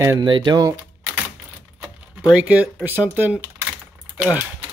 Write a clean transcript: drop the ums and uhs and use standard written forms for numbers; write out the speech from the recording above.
And they don't break it or something. Ugh.